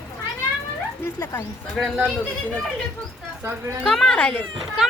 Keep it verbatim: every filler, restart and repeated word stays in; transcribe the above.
दिसलं काही? सगळ्यांना आणलं होतं तिनं. सगळ्यांना. का मारायले का?